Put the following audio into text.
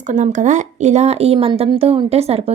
కదా, ఇలా ఈ మందంతో ఉంటే సరిపోతుంది.